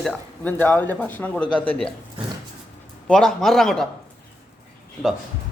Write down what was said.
ഇവൻ രാവിലെ ഭക്ഷണം കൊടുക്കാത്തതിന്റെയാ. പോടാ, മാറാ അങ്ങോട്ടാ. ഉണ്ടോ?